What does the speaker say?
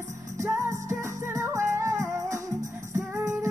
Just drifting away, staring.